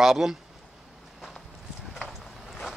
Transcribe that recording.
Problem.